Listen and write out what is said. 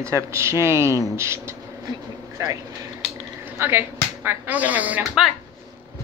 Have changed. Sorry. Okay. Alright, I'm gonna go to my room now. Bye!